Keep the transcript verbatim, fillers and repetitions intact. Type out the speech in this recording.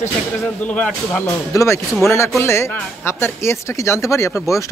চেষ্টা করেছেন দুলো ভাই একটু ভালো হোক। দুলো ভাই, কিছু মনে না করলে আপনার এজটা কি জানতে পারি? আপনার বয়সটা?